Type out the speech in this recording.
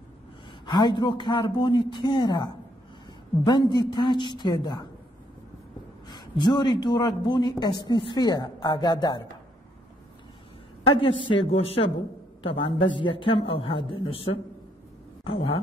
هایدرۆکاربۆنی تێرە، بەندی تاچ تێدا، جۆری دووڕەگبوونی sp3 ئاگادار بە. ئەگەر سێگۆشە بوو، تەبان بەس یەکەم ئەوها دەنووسم ئەوها.